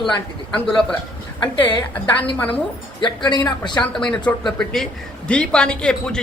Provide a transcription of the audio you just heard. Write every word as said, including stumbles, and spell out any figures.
లాంటిది అందులోపల. అంటే దాన్ని మనము ఎక్కడైనా ప్రశాంతమైన చోట్ల పెట్టి దీపానికే పూజ.